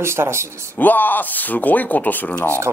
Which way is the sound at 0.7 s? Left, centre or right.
Left.